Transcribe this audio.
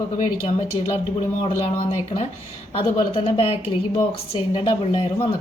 ഒക്കെ മേടിക്കാൻ പറ്റിയിട്ടുള്ള അടിപൊളി മോഡലാണ് വന്നേക്കണേ. അതുപോലെ തന്നെ ബാക്കിലേക്ക് ബോക്സ് ചെയിന്റെ ഡബിൾ ലെയറും വന്നിട്ടുണ്ട്.